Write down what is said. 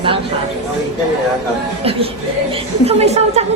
บ้างคะ เอาแค่นี้นะครับ ทำไมเศร้าจัง